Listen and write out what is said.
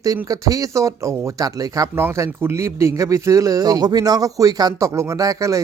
ติมกะทิสด โอ้จัดเลยครับ น้องแทนคุณรีบดิ่งเข้าไปซื้อเลยสองคนพี่น้องเขาคุยกันตกลงกันได้ก็เลย